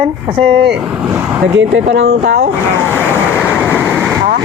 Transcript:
Kasi naghihintay pa ng tao. Ha?